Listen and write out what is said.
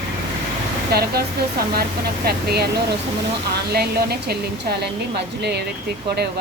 దరఖాస్తు సమర్పణ ప్రక్రియలో రుసుమును ఆన్లైన్లోనే చెల్లించాలండి. మధ్యలో ఏ వ్యక్తికి కూడా.